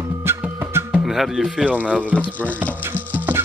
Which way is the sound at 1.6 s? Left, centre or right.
Centre.